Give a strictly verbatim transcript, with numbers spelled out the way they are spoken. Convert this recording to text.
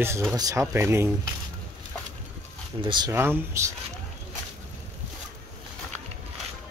This is what's happening in the slums.